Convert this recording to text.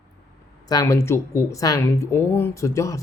สร้างบรรจุกุสร้างบรรจุโอ้สุดยอด